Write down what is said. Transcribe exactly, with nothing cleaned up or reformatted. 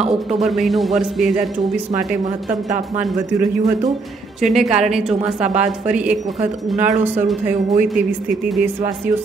October મહિનો વર્ષ બે હજાર ચોવીસ માટે મહત્તમ તાપમાન વધુ રહ્યું હતું, જેને કારણે ચોમાસા બાદ ફરી એક વખત ઉનાળો શરૂ થયો હોય તેવી સ્થિતિ દેશવાસીઓ.